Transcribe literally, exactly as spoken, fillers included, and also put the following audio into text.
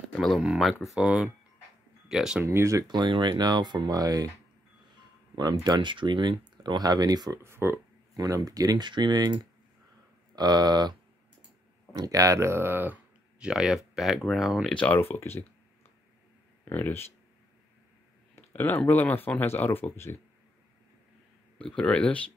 Got my little microphone. Got some music playing right now for my when I'm done streaming. I don't have any for, for when I'm beginning streaming. Uh, I got a G I F background. It's autofocusing. There it is. I did not realize my phone has autofocusing. We put it right this.